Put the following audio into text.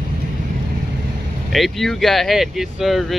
APU got had to get serviced.